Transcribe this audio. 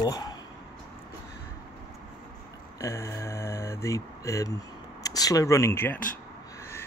The slow running jet.